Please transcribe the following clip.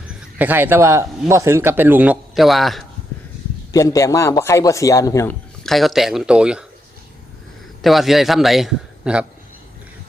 คล้ายๆแต่ว่าบ่ถึงกับเป็นลูกนก แต่ว่าเปลี่ยนแปลงมาบ่ไข่บ่เสียนะพี่น้องไข่เขาแตกเป็นโตอยู่ แต่ว่าสิได้ซ้ำใดนะครับ